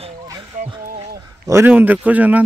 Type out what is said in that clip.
어려운데 꺼져놨.